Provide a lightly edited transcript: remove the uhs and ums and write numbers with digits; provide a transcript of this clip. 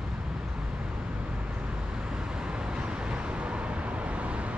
(no speech)